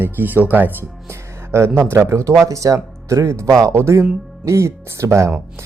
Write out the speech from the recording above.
Якійсь локації. Нам треба приготуватися. 3, 2, 1 і стрибаємо.